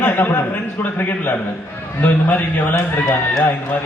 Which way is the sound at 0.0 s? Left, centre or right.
Left.